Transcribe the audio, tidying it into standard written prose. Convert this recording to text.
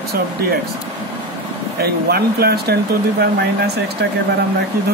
Of dx. এই 1 plus 10 to the power minus এক্সটাকে এবার আমরা কি?